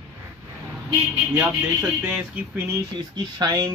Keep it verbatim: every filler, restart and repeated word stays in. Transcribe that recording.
ये आप देख सकते हैं इसकी फिनिश, इसकी शाइन।